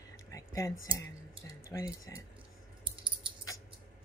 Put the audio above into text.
Like 10 cents and 20 cents.